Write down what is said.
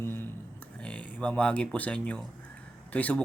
Imamahagi po sa inyo. Ito ay subok.